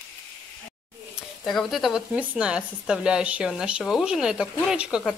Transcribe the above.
Так, а вот это вот мясная составляющая нашего ужина. Это курочка,